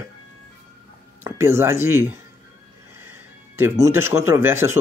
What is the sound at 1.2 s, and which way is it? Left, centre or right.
Speech, centre.